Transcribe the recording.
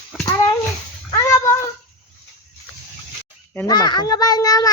அங்க போ. என்ன? அங்க பாருங்க.